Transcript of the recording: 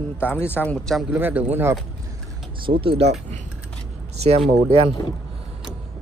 8 lít xăng, 100 km đường hỗn hợp, số tự động, xe màu đen.